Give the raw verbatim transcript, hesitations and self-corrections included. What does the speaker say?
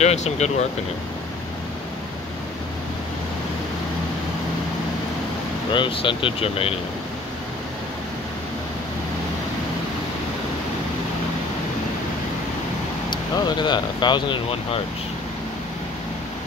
Doing some good work in here. Rose-scented germanium. Oh, look at that. A thousand and one hearts.